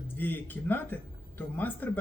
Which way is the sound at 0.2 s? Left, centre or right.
Centre.